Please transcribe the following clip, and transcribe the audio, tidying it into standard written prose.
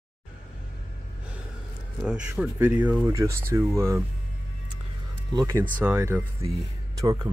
A short video just to look inside of the Torcom